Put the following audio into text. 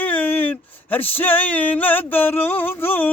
Her şeyine darıldım.